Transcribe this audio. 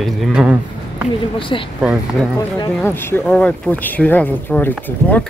Vidimo. Vidimo se. Pozdrav. Dragi naši, ovaj put ću ja zatvoriti vlog.